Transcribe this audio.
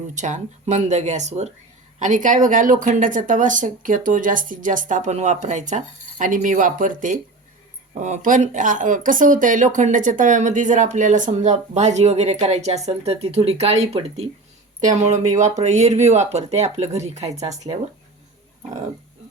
छान मंद गॅसवर. आणि काय बघा, लोखंडाचा तवा शक्यतो जास्तीत जास्त आपण वापरायचा आणि मी वापरते. पण कसं होतं आहे, लोखंडाच्या तव्यामध्ये जर आपल्याला समजा भाजी वगैरे करायची असेल तर ती थोडी काळी पडती, त्यामुळं मी एरवी वापरते आपलं घरी खायचं असल्यावर.